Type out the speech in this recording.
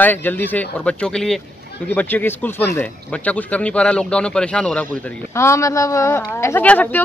जल्दी से और बच्चों के लिए, क्योंकि बच्चे के स्कूल्स बंद हैं, बच्चा कुछ कर नहीं पा रहा है, लॉकडाउन में परेशान हो रहा है पूरी तरीके से। हाँ, मतलब ऐसा कह सकते हो।